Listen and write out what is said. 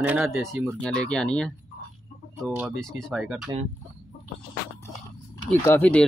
हमने ना देसी मुर्गियाँ लेके आनी है, तो अभी इसकी सफाई करते हैं। ये काफ़ी देर।